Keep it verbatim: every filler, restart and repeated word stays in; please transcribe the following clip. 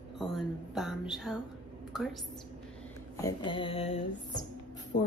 All in Bombshell, of course. It is four.